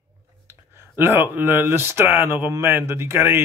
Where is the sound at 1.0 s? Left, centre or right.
Right.